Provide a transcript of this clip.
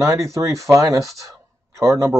93 Finest, card number